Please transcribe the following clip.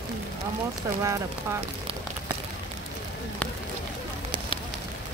Almost around the park.